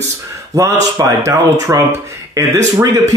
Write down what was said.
Launched by Donald Trump, and this ring of